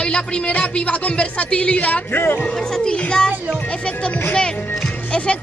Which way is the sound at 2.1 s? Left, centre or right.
Left.